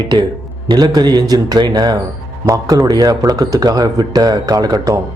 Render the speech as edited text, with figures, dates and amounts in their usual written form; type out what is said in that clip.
நிலக்கரி என்ஜின் ட்ரெயினை மக்களுடைய புழக்கத்துக்காக விட்ட காலகட்டம்.